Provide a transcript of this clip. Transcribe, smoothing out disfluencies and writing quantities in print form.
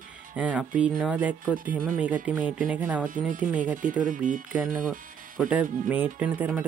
අපි ඉන්නවා දැක්කොත් එහෙම මේ කට්ටිය මේට් වෙන එක නවතිනවා. ඉතින් මේ කට්ටිය එතකොට බ්‍රීඩ් කරනකොට මේට් වෙන තරමට.